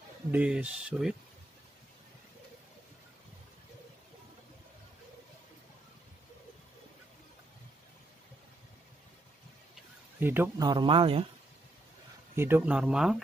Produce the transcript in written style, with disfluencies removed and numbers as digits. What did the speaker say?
Di switch. Hidup normal ya. Hidup normal.